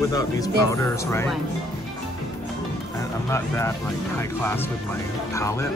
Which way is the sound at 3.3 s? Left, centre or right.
Centre.